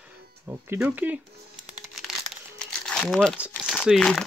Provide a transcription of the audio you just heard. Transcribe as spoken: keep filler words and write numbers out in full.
Okie dokie. Let's see.